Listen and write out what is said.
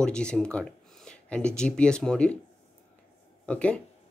4G SIM card and a GPS module. Okay.